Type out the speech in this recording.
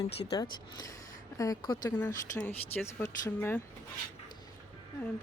Ci dać. Kotek na szczęście, zobaczymy.